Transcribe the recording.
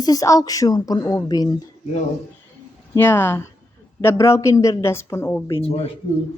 Das ist auch schön von oben. Ja. Ja, da brauchen wir das von oben. Zwei Stück.